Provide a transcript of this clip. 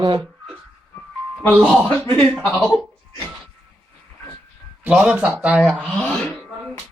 มันร้อนไม่ได้หนาว ร้อนแบบสะใจอ่ะ